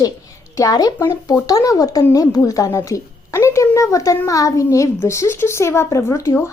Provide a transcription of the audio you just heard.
ત્યારે પણ પોતાના વતનને ભૂલતા નથી અને તેમના વતનમાં આવીને વિશિષ્ટ સેવા પ્રવૃત્તિઓ.